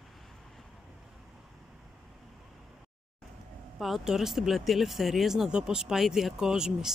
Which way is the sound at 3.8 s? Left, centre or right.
Centre.